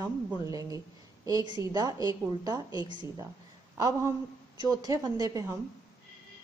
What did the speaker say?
हम बुन लेंगे, एक सीधा एक उल्टा एक सीधा। अब हम चौथे फंदे पे हम।